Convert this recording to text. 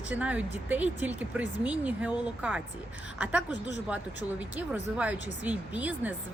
Починають дітей тільки при зміні геолокації. А також дуже багато чоловіків, розвиваючи свій бізнес,